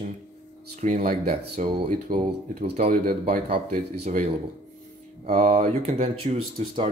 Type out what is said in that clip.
Screen like that. So it will tell you that bike update is available. You can then choose to start.